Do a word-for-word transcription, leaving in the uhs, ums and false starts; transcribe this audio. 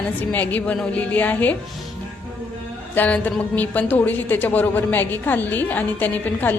अशी मॅगी बनवलेली आहे. त्यानंतर मग मी पण थोडीशी त्याच्याबरोबर मॅगी खाल्ली आणि त्यांनी पण खाल्ली.